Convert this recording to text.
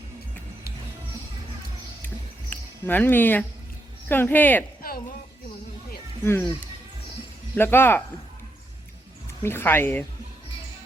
เหมือนมีเครื่องเทศ เออมันอยู่เหมือนเครื่องเทศ แล้วก็มีไข่